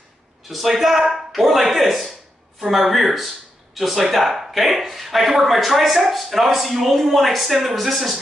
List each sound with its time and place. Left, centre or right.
0.5 s speech: centre